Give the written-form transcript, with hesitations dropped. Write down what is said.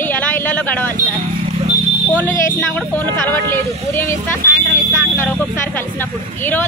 ఎలా ఇళ్లలో గడవాలి సార్? ఫోన్లు చేసినా కూడా ఫోన్లు కలవట్లేదు. ఉదయం ఇస్తా సాయంత్రం ఇస్తా అంటున్నారు ఒక్కొక్కసారి కలిసినప్పుడు. ఈ రోజు.